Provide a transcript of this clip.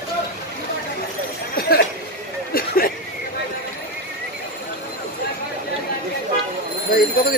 ভাই, এটি কত?